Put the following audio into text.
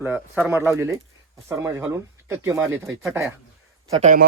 आपलं सरमार लावलेले, सरमार घालून टक्के मारले, चटाया चटाया.